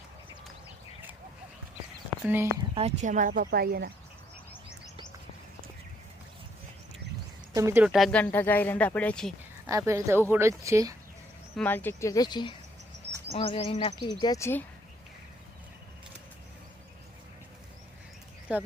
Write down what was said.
અને આ છે અમારા પપ્પા અહીંયાના. તો મિત્રો, ઢાગા ને ઢાગા એરંડા પડ્યા છે. આ પેર તો ઉહોડો જ છે, માલ ચેક છે, હવે નાખી દીધા છે. તો.